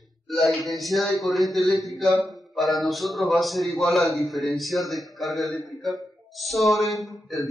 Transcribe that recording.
La intensidad de corriente eléctrica para nosotros va a ser igual al diferencial de carga eléctrica sobre el